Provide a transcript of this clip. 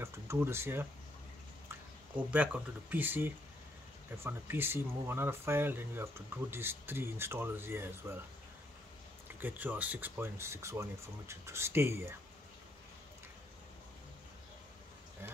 Have to do this here. Go back onto the PC, then from the PC move another file, then you have to do these three installers here as well to get your 6.61 information to stay here.